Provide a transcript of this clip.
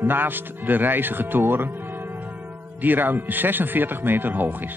Naast de rijzige toren, die ruim 46 meter hoog is.